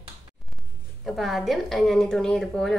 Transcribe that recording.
അപ്പോൾ ആദ്യം ഞാൻ ഈ തുണി ഇതുപോലെ